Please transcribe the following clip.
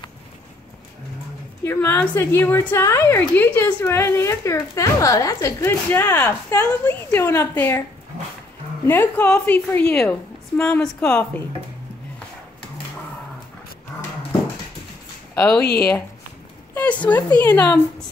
Your mom said you were tired. You just ran after Fella. That's a good job. Fella, what are you doing up there? No coffee for you. It's Mama's coffee. Oh, yeah. There's Swiffy and.